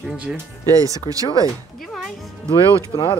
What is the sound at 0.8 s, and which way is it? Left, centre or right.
Speech, right.